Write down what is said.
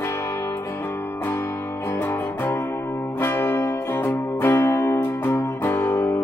(no speech)